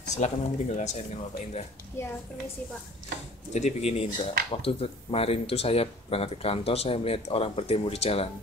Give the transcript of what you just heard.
Silakan kamu tinggalkan saya dengan Bapak Indra. Ya, permisi Pak. Jadi begini Indra, waktu kemarin itu saya berangkat ke kantor, saya melihat orang berdemo di jalan.